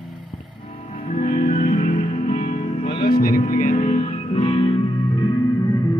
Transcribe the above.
Walo sile nikpilgen.